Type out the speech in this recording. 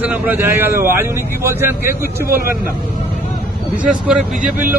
আমরা জায়গা দেবো। আজ উনি কি বলছেন, কে কিচ্ছু বলবেন না, বিশেষ করে বিজেপির লোক।